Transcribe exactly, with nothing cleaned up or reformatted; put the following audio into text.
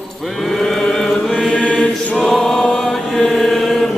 Величаємо.